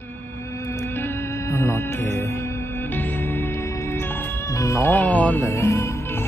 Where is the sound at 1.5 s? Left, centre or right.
Left.